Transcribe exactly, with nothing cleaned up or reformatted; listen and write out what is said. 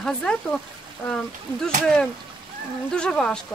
Газету дуже, дуже важко.